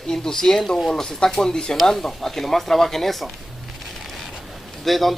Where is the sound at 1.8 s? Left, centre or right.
Centre.